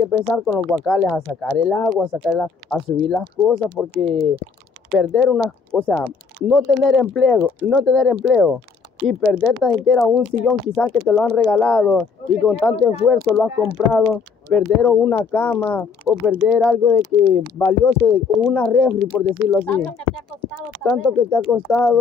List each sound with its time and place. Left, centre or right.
0.1 s speech: centre
17.1 s speech: centre
17.6 s speech: centre